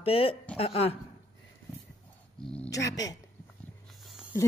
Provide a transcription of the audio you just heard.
It. Drop it.